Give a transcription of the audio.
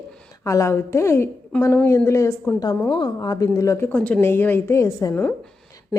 అలా అయితే మనం ఎందులో వేసుకుంటామో ఆ బిందెలోకి కొంచెం నెయ్యి అయితే వేసాను.